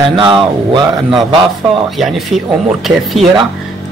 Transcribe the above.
والنظافة، يعني في أمور كثيرة.